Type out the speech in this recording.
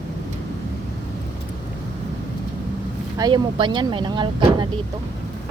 Ayaw mo pa niyan, may nangalkal na dito.